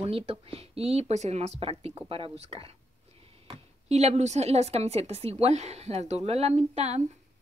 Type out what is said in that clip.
Bonito y pues es más práctico para buscar. Y la blusa, las camisetas igual, las doblo a la mitad.